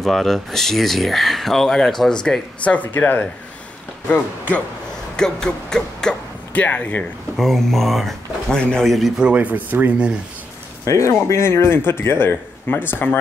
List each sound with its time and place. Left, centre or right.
0.0 s speech: centre
2.6 s speech: left
5.1 s speech: centre
6.5 s speech: left
7.3 s speech: centre
9.2 s speech: right
10.9 s a man's voice: left